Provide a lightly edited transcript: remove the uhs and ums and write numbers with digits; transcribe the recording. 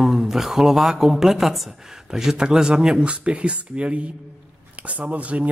Vrcholová kompletace. Takže takhle za mě úspěchy skvělý. Samozřejmě.